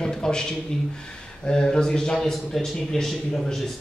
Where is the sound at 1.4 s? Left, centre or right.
Centre.